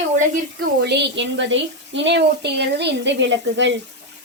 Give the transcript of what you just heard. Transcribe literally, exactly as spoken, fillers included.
உலகிற்கு ஒளி என்பதை நினைவூட்டுகிறது இந்த விளக்குகள்.